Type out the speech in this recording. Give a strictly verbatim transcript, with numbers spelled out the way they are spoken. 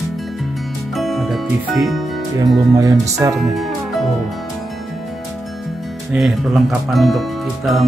Ada T V yang lumayan besar nih. Oh. Nih perlengkapan untuk kita.